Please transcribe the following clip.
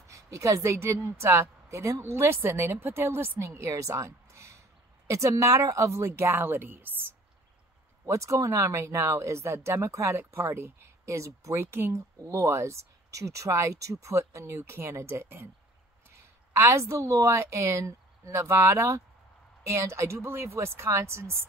Because they didn't listen. They didn't put their listening ears on. It's a matter of legalities. What's going on right now is that Democratic Party is breaking laws to try to put a new candidate in. As the law in Nevada, and I do believe Wisconsin